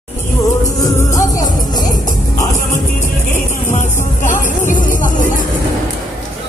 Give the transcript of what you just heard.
Okay okay.